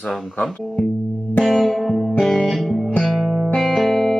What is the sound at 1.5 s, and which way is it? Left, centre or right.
Music, centre.